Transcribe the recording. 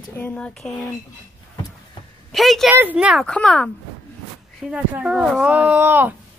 In a can. Peaches, now, come on. She's not trying to go outside. Oh.